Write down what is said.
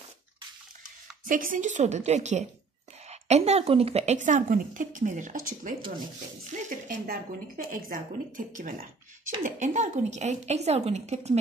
8. soruda diyor ki endergonik ve egzergonik tepkimeleri açıklayıp örnek veriniz. Nedir endergonik ve egzergonik tepkimeler? Şimdi endergonik, egzergonik tepkime